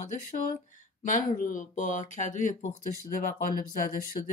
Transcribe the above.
آماده شد. من رو با کدوی پخته شده و قالب زده شده.